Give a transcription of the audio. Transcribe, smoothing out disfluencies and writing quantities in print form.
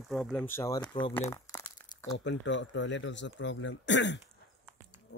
Problem, shower problem, open toilet also problem.